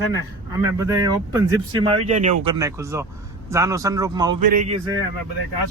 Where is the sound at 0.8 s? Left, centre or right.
Centre.